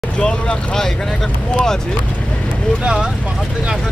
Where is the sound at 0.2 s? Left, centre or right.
Centre.